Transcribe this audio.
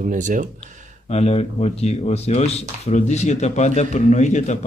Dumnezeu. Αλλά ότι ο Θεός φροντίζει για τα πάντα, προνοεί για τα